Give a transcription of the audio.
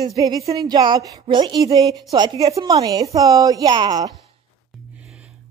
This babysitting job really easy so I could get some money. So yeah.